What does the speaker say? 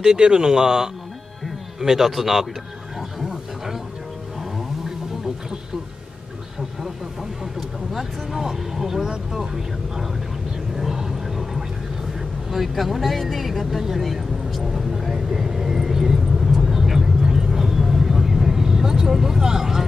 出てるのが目立つなって。 5月のここだと6日ぐらいでいかったんじゃない？きっと。まあちょうどさ、